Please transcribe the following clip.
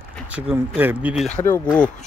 지금 예, 미리 하려고.